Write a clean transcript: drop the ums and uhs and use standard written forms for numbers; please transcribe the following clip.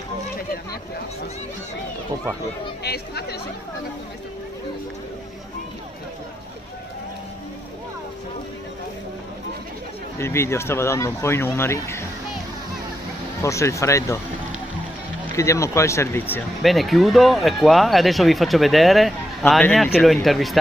Cioè della mia classe, sì. Opa. Scusate, sono fotografo maestro. Il video stava dando un po' i numeri, forse il freddo. Chiudiamo qua il servizio. Bene, chiudo, è qua, e adesso vi faccio vedere Ania che l'ho intervistata.